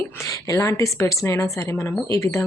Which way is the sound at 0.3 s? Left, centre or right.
Left.